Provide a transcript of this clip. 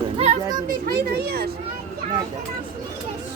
Taraftan değil, hayır hayır. Nerede?